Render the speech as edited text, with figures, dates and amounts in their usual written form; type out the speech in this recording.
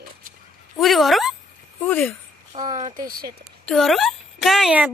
उ त्यो घर हो? उ त्यो। अँ, त्यो सेतो। त्यो घर हो? कहाँ यहाँ?